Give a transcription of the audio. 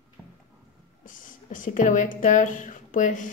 Así que le voy a quitar pues.